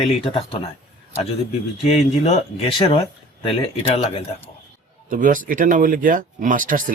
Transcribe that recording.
তাহলে এটা থাকতো না। আর যদি বিবিজিআই ইঞ্জিন গ্যাসের হয়, তাহলে এটা লাগাইল থাকবো। তো ভিউয়ার্স, এটার নাম হইলে গিয়া মাস্টার।